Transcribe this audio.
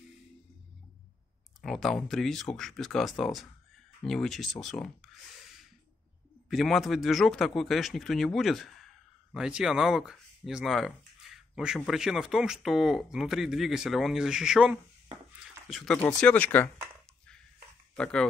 Вот там внутри, видите, сколько еще песка осталось. Не вычистился он. Перематывать движок такой, конечно, никто не будет. Найти аналог, не знаю. В общем, причина в том, что внутри двигателя он не защищен. То есть вот эта вот сеточка, такая.